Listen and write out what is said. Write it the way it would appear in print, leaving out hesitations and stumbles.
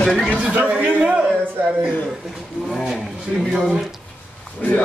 You get your drink from getting up. Ass out of here. Man, she be on. Yeah.